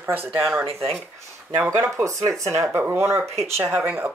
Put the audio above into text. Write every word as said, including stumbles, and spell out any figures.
Press it down or anything. Now we're going to put slits in it, but we want to picture having a